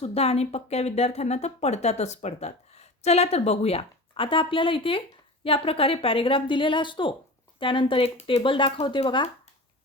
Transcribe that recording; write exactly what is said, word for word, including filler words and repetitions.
सुद्धा आणि पक्क्या विद्यार्थ्यांना तर पडतातच पडतात. चला तर बघूया. आता आपल्याला इथे या प्रकारे पॅरेग्राफ दिलेला असतो. त्यानंतर एक टेबल दाखवते बघा.